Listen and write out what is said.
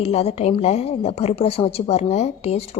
இல்லாத டைமில் இந்த பருப்பு ரசம் வச்சு பாருங்கள், டேஸ்ட்.